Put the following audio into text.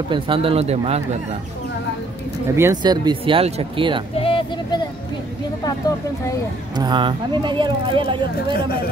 Pensando en los demás, ¿verdad? Es bien servicial, Shakira. Sí, siempre piensa para todo, piensa ella. Ajá. A mí me dieron ayer la youtubera, me